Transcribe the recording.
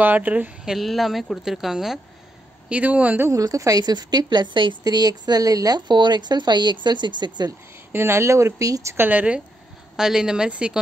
பார்ட்ரு எல்லாமே கொடுத்துருக்காங்க. இதுவும் வந்து உங்களுக்கு 550 plus size, 3XL இல்லை, 4XL, 5XL, 6XL. இது நல்ல ஒரு பீச் கலரு, அதில் இந்த மாதிரி.